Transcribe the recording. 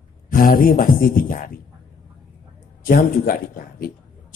Hari pasti dicari. Jam juga dicari.